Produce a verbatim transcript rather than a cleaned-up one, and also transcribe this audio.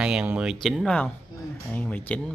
Hai nghìn mười chín phải không? Ừ. hai nghìn mười chín.